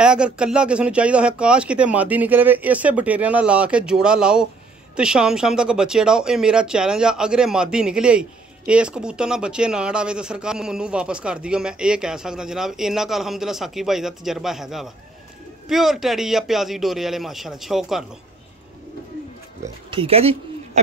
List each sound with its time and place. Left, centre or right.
0.0 s speech: centre
19.6 s speech: right